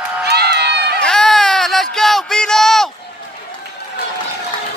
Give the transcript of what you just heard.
Yeah, let's go, Vito!